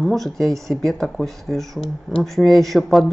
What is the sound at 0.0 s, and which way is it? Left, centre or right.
Speech, centre.